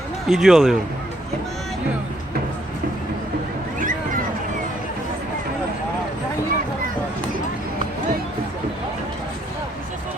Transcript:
Video alıyorum.